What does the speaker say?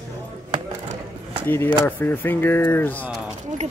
DDR for your fingers. Look at